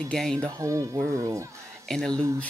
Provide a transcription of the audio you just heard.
To gain the whole world and to lose